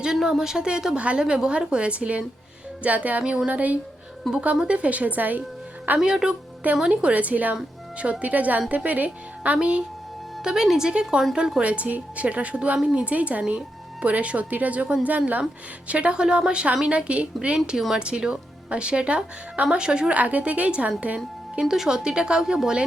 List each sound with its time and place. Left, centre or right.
0.0 s a woman's voice: centre; by 3.8 s right
4.3 s speech: centre
4.7 s a woman's voice: right
6.0 s a woman's voice: centre
6.9 s a woman's voice: right
10.4 s speech: centre
11.6 s speech: right
13.1 s a woman's voice: right
17.7 s speech: centre
18.0 s speech: centre
21.6 s speech: centre